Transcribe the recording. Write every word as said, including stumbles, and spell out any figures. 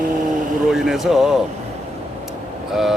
인해서 어,